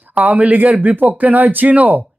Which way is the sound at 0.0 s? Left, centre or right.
Right.